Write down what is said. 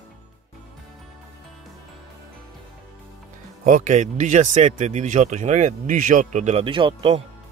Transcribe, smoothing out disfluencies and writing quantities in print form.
Ok, 17 di 18 Cinarina, 18 della 18.